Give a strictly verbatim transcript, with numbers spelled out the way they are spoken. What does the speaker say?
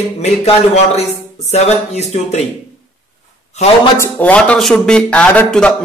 Milk and water is seven is to three. How much water should be added to the